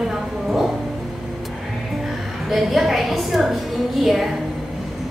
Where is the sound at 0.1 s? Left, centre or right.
Centre.